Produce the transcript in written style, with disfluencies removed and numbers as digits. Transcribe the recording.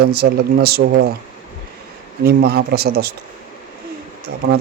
लग्न सोहळा आणि महाप्रसाद असतो. तर आपण आता.